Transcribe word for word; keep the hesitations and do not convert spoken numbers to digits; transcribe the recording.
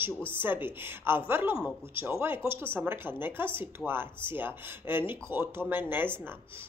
U sebi. A vrlo moguće, ovo je, ko što sam rekla, neka situacija, e, niko o tome ne zna.